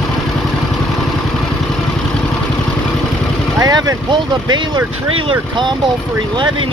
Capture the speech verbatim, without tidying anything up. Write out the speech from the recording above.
I haven't pulled a baler trailer combo for eleven